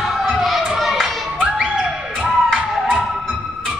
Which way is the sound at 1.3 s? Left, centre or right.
Centre.